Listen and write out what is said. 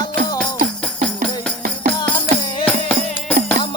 ঘুরেই নিদানে।